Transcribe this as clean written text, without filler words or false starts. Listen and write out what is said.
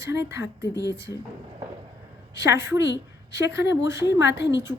বিছানায় থাকতে দিয়েছে। শাশুড়ি সেখানে বসেই মাথায় নিচু।